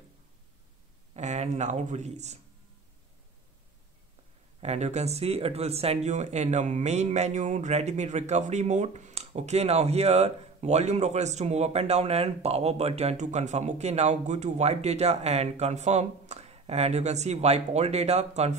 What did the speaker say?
And now release. And you can see it will send you in a main menu, Redmi recovery mode. Okay, now here volume rocker is to move up and down and power button to confirm. Okay, now go to wipe data and confirm, and you can see wipe all data,